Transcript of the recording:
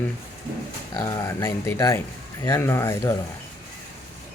Ayan mga idol. Oh.